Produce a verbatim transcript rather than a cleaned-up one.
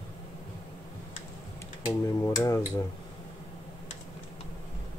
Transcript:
O memorează.